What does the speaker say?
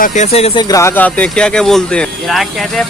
कैसे कैसे ग्राहक आते हैं, क्या क्या बोलते हैं? ग्राहक कहते हैं।